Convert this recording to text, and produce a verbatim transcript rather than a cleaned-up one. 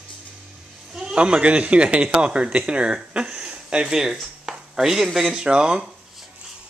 Oh my goodness, you ate all her dinner. Hey, Pierce, are you getting big and strong?